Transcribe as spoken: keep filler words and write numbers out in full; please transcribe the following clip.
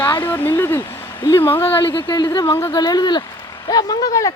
ಗಾಡಿಯವರು ನಿಲ್ಲುದಿಲ್ಲ. ಇಲ್ಲಿ ಮಂಗಗಳಿಗೆ ಕೇಳಿದ್ರೆ ಮಂಗಗಳು ಹೇಳುದಿಲ್ಲ. ಏ ಮಂಗಗಳ.